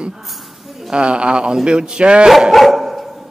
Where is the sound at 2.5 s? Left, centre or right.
Centre.